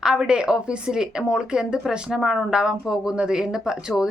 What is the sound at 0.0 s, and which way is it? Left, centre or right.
Speech, centre.